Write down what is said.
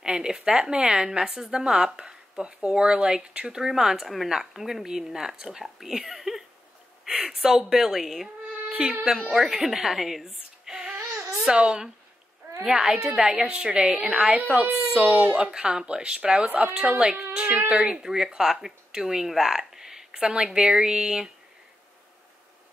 And if that man messes them up before like 2-3 months, I'm gonna be not so happy. So Billy, keep them organized. So yeah, I did that yesterday and I felt so accomplished, but I was up till like 2:30, 3 o'clock doing that because I'm like very